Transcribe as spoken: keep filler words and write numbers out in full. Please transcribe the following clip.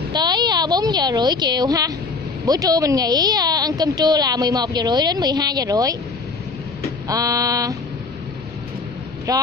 Tới bốn giờ rưỡi chiều ha. Buổi trưa mình nghỉ ăn cơm trưa là mười một giờ rưỡi đến mười hai giờ rưỡi. À, rồi.